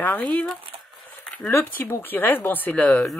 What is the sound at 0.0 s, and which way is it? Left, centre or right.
Speech, left.